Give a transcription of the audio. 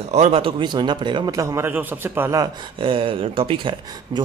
और बातों को भी समझना पड़ेगा। मतलब हमारा जो सबसे पहला टॉपिक है जो।